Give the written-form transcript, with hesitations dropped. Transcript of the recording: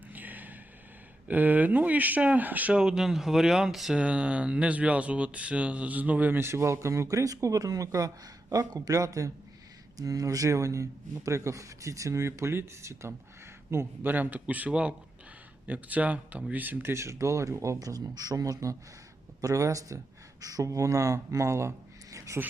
Ну і ще один варіант — це не зв'язуватися з новими сівалками українського виробника, а купляти вживані. Наприклад, в тій ціновій політиці, там, ну, беремо таку сівалку, як ця, там 8 тисяч доларів образно, що можна привезти, щоб вона мала.